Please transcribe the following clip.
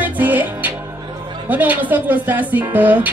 Pretty. I know I'm supposed to sing, but.